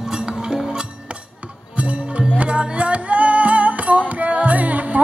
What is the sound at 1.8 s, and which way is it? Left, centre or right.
Music, right.